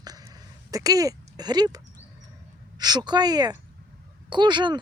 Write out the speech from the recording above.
Такий гриб шукає кожен.